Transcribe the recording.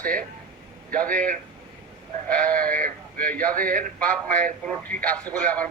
যাদের বাপ মায়ের কোনো ঠিক আছে বলে আমার।